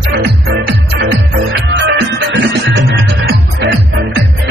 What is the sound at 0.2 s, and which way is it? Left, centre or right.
Music, right.